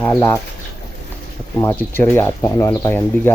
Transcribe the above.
Alak, at mga chichirya at kung ano-ano pa yan, bigas.